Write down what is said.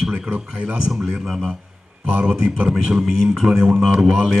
ఎక్కడో కైలాసం లేరు నాన్న, పార్వతీ పరమేశ్వరులు మీ ఇంట్లోనే ఉన్నారు. వాళ్ళే.